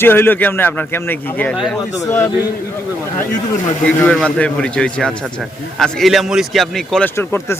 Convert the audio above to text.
হইলো কেমনে আপনার, কেমনে কি কি আছে? ইউটিউবের মাধ্যমে পরিচয় হয়েছে। আচ্ছা আচ্ছা, আজকে ইলা মরিচ কি আপনি কোলেস্টোর করতেছেন?